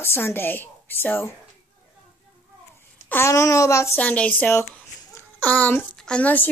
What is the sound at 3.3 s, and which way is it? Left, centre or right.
Speech, left.